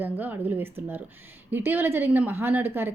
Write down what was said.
అడుగులు వేస్తున్నారు. ఇటీవల జరిగిన మహానాడు.